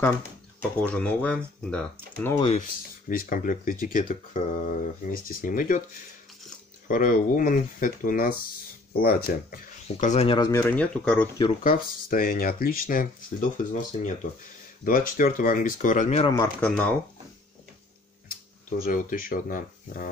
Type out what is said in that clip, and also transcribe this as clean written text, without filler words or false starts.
Похоже, новая. Да, новый, весь комплект этикеток вместе с ним идет. Foreo Woman, это у нас платье. Указания размера нету, короткий рукав, состояние отличное, следов износа нету. 24 английского размера, марка Now. Тоже вот еще одна.